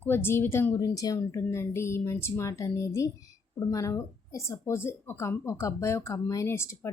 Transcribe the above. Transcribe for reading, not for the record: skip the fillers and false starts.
ఎక్కువ జీవితం గురించే ఉంటుందండి ఈ మంచి మాట అనేది. ఇప్పుడు మనం సపోజ్ ఒక అబ్బాయి ఒక అమ్మాయిని ఇష్టపడి.